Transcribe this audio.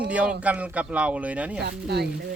เดียวกันกับเราเลยนะเนี่ย จำได้เลย